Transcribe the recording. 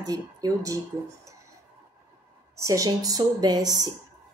Eu digo, se a gente soubesse.